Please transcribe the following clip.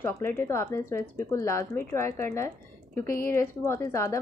Chocolate है। तो आपने इस रेसिपी को लाजमी ट्राई करना है क्योंकि ये रेसिपी बहुत ही ज़्यादा।